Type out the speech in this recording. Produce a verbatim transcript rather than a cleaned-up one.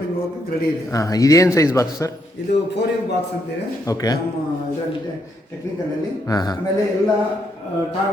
ಹೋಗಕ್ಕೆ ರೆಡಿ ಇದೆ. ಹಾಂ, ಇದೇನು size box sir? ಇದು four you box ಅಂತೇಳಿ. Okay. ನಮ್ಮ ಇದರಲ್ಲಿ ಟೆಕ್ನಿಕಲ್ ಅಲ್ಲಿ. ಹಾಂ, ಹಾಂ. ಆಮೇಲೆ ಎಲ್ಲ.